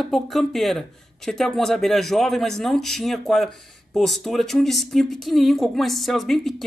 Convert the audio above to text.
Pouca campeira. Tinha até algumas abelhas jovens, mas não tinha com a postura. Tinha um disquinho pequenininho, com algumas células bem pequenas.